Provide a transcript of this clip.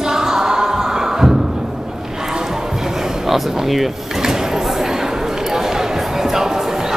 好，是冯议员。